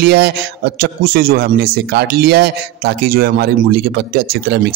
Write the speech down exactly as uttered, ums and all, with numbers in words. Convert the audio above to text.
लिया है और चक्कू से जो है हमने इसे काट लिया है ताकि जो है हमारी मूली के पत्ते अच्छी तरह मिक्स।